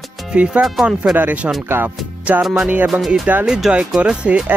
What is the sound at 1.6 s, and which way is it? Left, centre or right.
Speech, right.